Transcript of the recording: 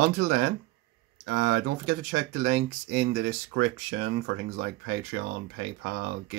Until then, don't forget to check the links in the description for things like Patreon, PayPal,